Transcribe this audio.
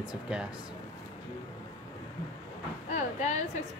Of gas. Oh, that is.